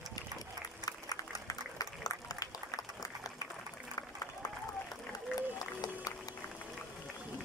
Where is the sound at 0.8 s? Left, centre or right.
Left.